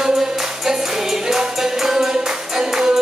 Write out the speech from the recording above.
Let's give it up and do it and do.